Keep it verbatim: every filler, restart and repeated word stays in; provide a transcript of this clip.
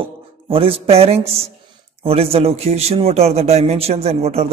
What is pharynx? What is the location? What are the dimensions? And what are the